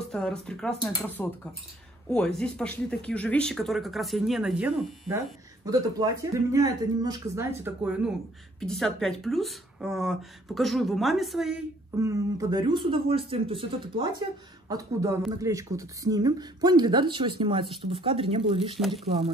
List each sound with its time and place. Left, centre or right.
0.1 s speech: centre
5.7 s speech: centre